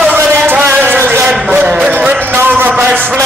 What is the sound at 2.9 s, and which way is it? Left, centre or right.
Speech, right.